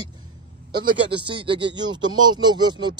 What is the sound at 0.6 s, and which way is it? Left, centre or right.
Speech, right.